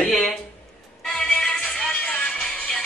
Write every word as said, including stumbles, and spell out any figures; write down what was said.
Iya.